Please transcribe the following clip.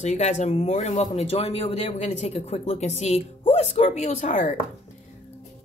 So you guys are more than welcome to join me over there. We're going to take a quick look and see who is Scorpio's heart.